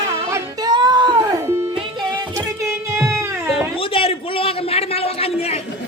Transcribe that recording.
பட்டு. நீங்க எங்க இருக்கீங்க? மூதாரி புள்ளுவாங்க மேடை மேல உக்காந்துங்க.